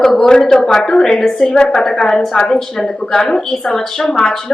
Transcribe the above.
ఒక గోల్డ్ తో పాటు 2 సిల్వర్ పతకాలను సాధించినందుకు గాను ఈ సంవత్సరం మార్చిలో.